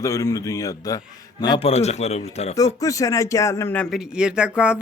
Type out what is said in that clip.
Ölümlü dünyada. Ne yapacaklar öbür tarafta? 9 sənə gəlinimlə bir yerdə qaldım.